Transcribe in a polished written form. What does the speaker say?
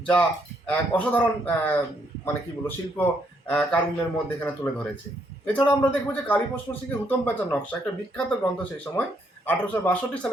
যা এক অসাধারণ মানে কি বলবো শিল্প কারুণ্যের মধ্যে এখানে তুলে ধরেছে। এছাড়া আমরা দেখবো যে কালীপ্রসন্ন সিংহের হুতোম প্যাঁচার নকশা একটা বিখ্যাত গ্রন্থ সেই সময় 1862 সালে।